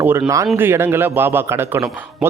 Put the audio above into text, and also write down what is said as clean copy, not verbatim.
ஒரு 4 இடங்களை பாபா கடக்கணும்.